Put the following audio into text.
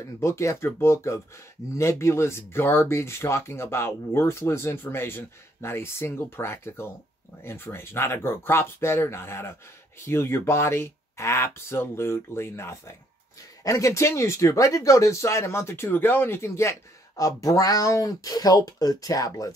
Book after book of nebulous garbage talking about worthless information, not a single practical information. Not how to grow crops better, not how to heal your body, absolutely nothing. And it continues to. But I did go to his site a month or two ago, and you can get a brown kelp tablet.